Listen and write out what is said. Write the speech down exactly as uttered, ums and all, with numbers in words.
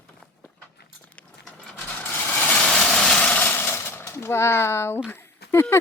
Wow.